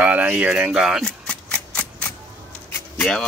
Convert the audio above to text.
All I hear them gone. Yeah,